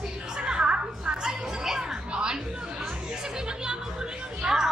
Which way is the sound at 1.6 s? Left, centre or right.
Centre.